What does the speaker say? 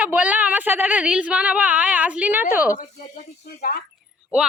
বললাম আমার সাথে একটা রিলস বানাবো, আয়, আসলি না তো। ও।